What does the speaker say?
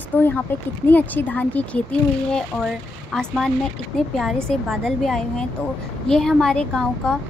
तो यहाँ पे कितनी अच्छी धान की खेती हुई है और आसमान में इतने प्यारे से बादल भी आए हुए हैं। तो ये है हमारे गांव का।